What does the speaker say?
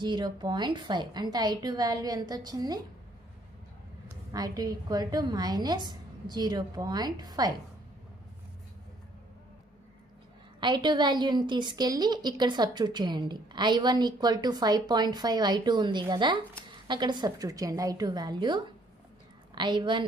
0.5. అంటే I2 value ఎంత వచ్చింది? I2 equal to minus 0.5. I2 వాల్యూని తీసుకెళ్ళి ఇక్కడ సబ్స్టిట్యూట్ చేయండి. I1 equal to 5.5 I2 ఉంది కదా, అక్కడ సబ్స్టిట్యూట్ చేయండి I2 value. I1.